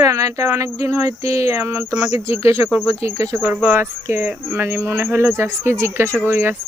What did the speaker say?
এটা অনেক দিন হইতে আমার তোমাকে জিজ্ঞাসা করব, আজকে মানে মনে হলো যে আজকে জিজ্ঞাসা করি।